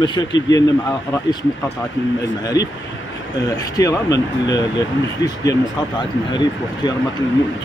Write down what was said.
المشاكل ديالنا مع رئيس مقاطعه المعاريف، احتراما للمجلس ديال مقاطعه المعاريف واحتراما.